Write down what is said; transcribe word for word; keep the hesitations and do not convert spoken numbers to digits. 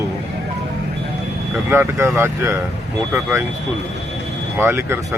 ಕರ್ನಾಟಕ ರಾಜ್ಯ motor driving school ಮಾಲೀಕರ ಸಂಘ.